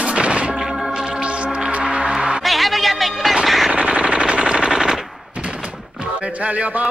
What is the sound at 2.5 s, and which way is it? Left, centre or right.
Music, centre.